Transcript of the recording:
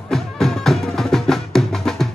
(no speech)